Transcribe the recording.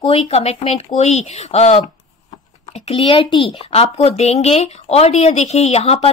कोई कमिटमेंट, कोई क्लियरिटी आपको देंगे। और डियर देखिए यहाँ पर।